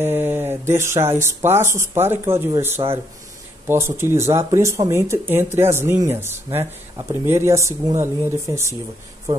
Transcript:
Deixar espaços para que o adversário possa utilizar, principalmente entre as linhas, né? A primeira e a segunda linha defensiva.